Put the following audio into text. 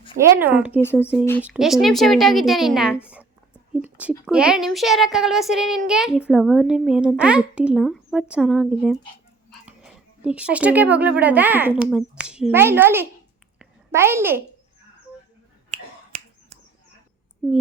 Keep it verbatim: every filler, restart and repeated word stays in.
ಏನು? ಅಡುಗೆ ಸೊಸೆ ಎಷ್ಟು. ಎಷ್ಟು ನಿಮಿಷ ಬಿಟ್ಟೋಗಿದ್ಯಾ ನಿನ್ನ? ಇದು ಚಿಕ್ಕ. ಎರಡು ನಿಮಿಷ ಇರೋಕ್ಕಾಗಲ್ವಾ ಸಿರಿ ನಿನಗೆ? ಈ ಫ್ಲವರ್ ನೇಮ್ ಏನಂತ ಗೊತ್ತಿಲ್ಲ, ಬಟ್ ಚೆನ್ನಾಗಿದೆ. ನೆಕ್ಸ್ಟ್ ಅಷ್ಟಕ್ಕೆ ಬೊಗ್ಳು ಬಿಡೋದಾ? ನಮ್ಮ ಅಜ್ಜಿ. ಬಾಯ್ ಲೋಲಿ, ಬಾಯ್ ಇಲ್ಲಿ.